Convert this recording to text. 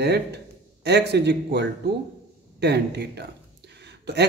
Let x is equal to tan theta. तो x।